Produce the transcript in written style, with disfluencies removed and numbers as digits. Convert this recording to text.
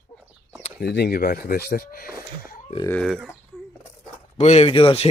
Dediğim gibi arkadaşlar, böyle videolar.